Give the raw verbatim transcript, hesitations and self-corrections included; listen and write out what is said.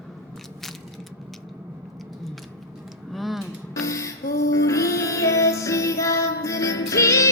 음. 우리의 시간들은.